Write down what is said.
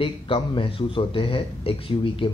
कम महसूस होते हैं XUV के।